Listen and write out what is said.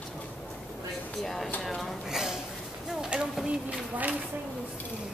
Yeah, I know. No, I don't believe you. Why are you saying these things?